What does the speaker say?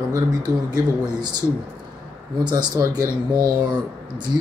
I'm going to be doing giveaways too. Once I start getting more views.